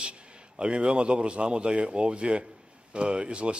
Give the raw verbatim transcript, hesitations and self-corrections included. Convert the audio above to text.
A mi veoma dobro znamo da je ovdje izglasan.